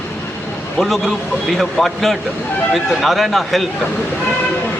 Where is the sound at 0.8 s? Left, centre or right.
Centre.